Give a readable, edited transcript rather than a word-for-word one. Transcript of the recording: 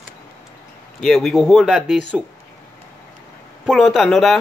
Yeah, we go hold that day so. Pull out another.